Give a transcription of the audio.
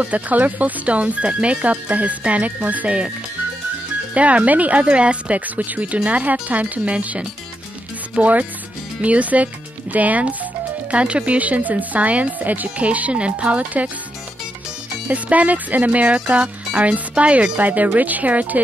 Of the colorful stones that make up the Hispanic mosaic. There are many other aspects which we do not have time to mention. Sports, music, dance, contributions in science, education, and politics. Hispanics in America are inspired by their rich heritage.